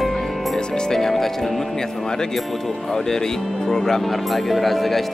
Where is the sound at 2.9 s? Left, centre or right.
Centre.